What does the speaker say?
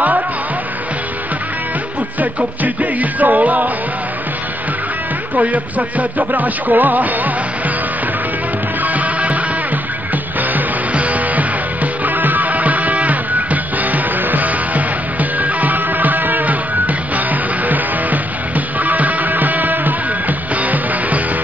Uč se kopčit její sóla, to je přece dobrá škola.